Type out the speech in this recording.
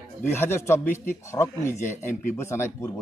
2024 ni khoroknwi je MP bwchanai Purbo.